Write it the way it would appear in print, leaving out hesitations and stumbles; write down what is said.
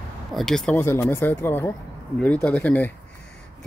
Aquí estamos en la mesa de trabajo y ahorita déjenme.